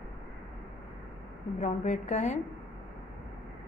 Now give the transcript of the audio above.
Brown bread का है।